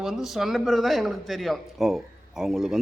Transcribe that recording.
வந்து சொன்ன பிறகு தான் எங்களுக்கு தெரியும். ஓ, அவங்களுக்கு வந்து.